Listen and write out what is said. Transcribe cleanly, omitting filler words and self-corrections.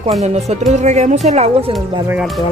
Cuando nosotros reguemos el agua se nos va a regar toda.